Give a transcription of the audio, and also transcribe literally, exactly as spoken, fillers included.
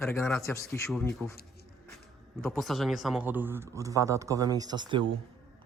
Regeneracja wszystkich siłowników. Doposażenie samochodu w w dwa dodatkowe miejsca z tyłu.